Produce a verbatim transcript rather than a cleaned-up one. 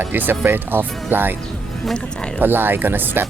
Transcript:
Is afraid of lion. ไม่เข้าใจเลย เพราะ lion gonna stab.